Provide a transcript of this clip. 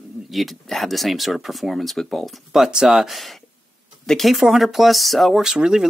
You'd have the same sort of performance with both. But the K400 Plus works really, really